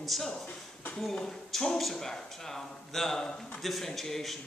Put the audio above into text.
Himself, who talks about the differentiation.